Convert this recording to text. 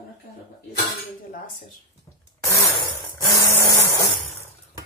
الكهربائية ديال العصير.